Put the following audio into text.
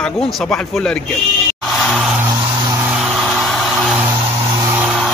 معجون. صباح الفل يا رجاله.